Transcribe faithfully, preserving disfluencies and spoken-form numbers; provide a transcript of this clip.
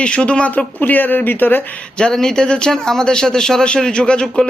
শুধুমাত্র কুরিয়ারের ভিতরে। যারা নিতে যাচ্ছেন, আমাদের সাথে সরাসরি যোগাযোগ করলে।